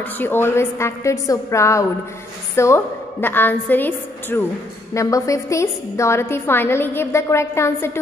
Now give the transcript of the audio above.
She always acted so proud. So the answer is true. Number fifth is Dorothy finally gave the correct answer to